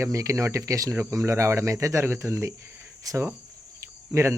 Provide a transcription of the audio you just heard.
మీకు నోటిఫికేషన్ రూపంలో రావడం అయితే జరుగుతుంది. సో మీరు.